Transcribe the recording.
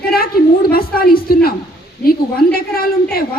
ఎకరాకి 3 బస్తాలు ఇస్తున్నాం. మీకు 100 ఎకరాలుంటే.